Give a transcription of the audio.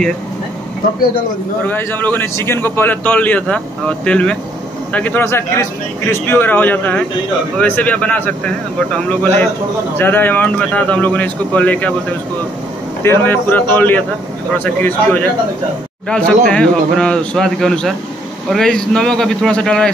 है। और गाइस हम लोगों ने चिकन को पहले तल लिया था और तेल में, ताकि थोड़ा सा क्रिस्पी वगैरह हो जाता है। और वैसे भी आप बना सकते हैं, बट हम लोगों ने ज़्यादा अमाउंट में था तो हम लोगों ने इसको पहले क्या बोलते हैं उसको तेल में पूरा तल लिया था, थोड़ा सा क्रिस्पी हो जाए। डाल सकते हैं अपना स्वाद के अनुसार। और गाइस नमक अभी थोड़ा सा डाला है।